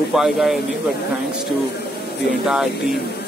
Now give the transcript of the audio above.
पाएगा या नहीं, but thanks to the entire team.